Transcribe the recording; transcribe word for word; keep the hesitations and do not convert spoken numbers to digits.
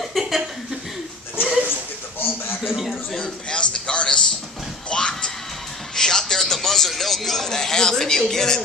The Chargers will get the ball back. I don't know. Pass to Garnis. Blocked. Shot there at the buzzer, no good. A half, and you get it.